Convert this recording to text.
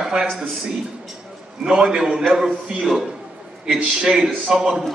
Plants the seed, knowing they will never feel its shade as someone who